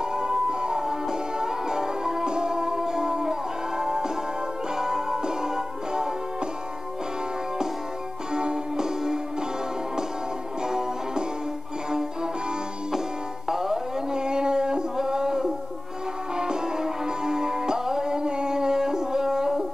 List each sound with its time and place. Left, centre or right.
0.0 s music: centre
8.3 s music: centre
10.7 s music: centre
13.5 s a sound: centre
16.3 s music: centre